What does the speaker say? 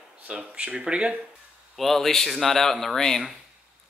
So should be pretty good. Well, at least she's not out in the rain.